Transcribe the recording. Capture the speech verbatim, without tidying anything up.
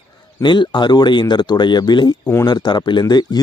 நெல் அறுவடை இயந்திரத்துடைய விலை ஓனர் தரப்பிலிருந்து.